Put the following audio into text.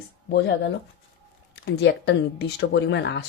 বোঝা গেল যে একটা নির্দিষ্ট পরিমাণ।